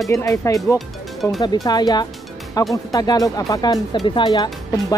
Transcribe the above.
Tawagin ay sidewalk. Kung sa Bisaya, kung sa Tagalog apakan, sa Bisaya tumba.